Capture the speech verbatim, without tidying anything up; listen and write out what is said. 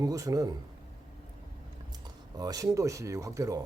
인구수는 어, 신도시 확대로.